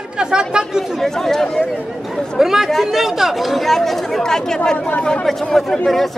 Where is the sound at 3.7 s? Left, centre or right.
Centre.